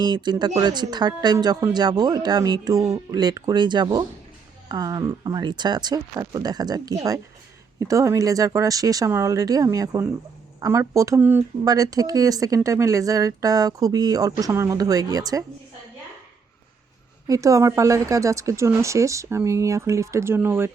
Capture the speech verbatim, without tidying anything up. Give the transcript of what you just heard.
চিন্তা করেছি third time যখন যাব, এটা আমি একটু লেট করেই যাব, আমার ইচ্ছা আছে, তারপর দেখা যাক কি হয়। তো আমি লেজার করা শেষ আমার অলরেডি। আমি এখন আমার প্রথমবারের থেকে সেকেন্ড টাইমে লেজারটা খুবই অল্প সময়ের মধ্যে হয়ে গিয়েছে। এই তো আমার পার্লারের কাজ আজকের জন্য শেষ। আমি এখন লিফটের জন্য ওয়েট।